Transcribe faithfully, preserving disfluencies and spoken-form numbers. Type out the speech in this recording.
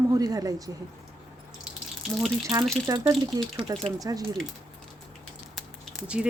मोहरी घालायची आहे. मोहरी छान अशी तडतडली की एक छोटा चमचा जिरे. जिरे.